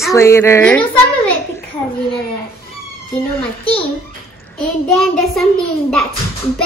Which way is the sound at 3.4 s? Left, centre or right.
Centre.